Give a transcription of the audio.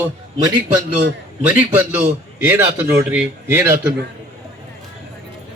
ಮನಿಗ್ ಬಂದ್ಲು, ಮನಿಗ್ ಬಂದ್ಲು, ಏನಾತು ನೋಡ್ರಿ, ಏನಾತು ನೋಡ್ರಿ.